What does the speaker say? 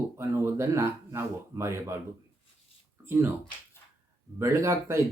ಅನ್ನುವುದನ್ನು ನಾವು ಮರೆಯಬಾರ್ದು. ಇನ್ನು ಬೆಳಗಾಗ್ತಾ.